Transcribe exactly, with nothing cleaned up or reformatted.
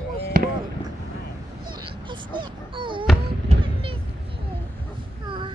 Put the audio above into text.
Look. Yeah, I see it. Oh, I missed it.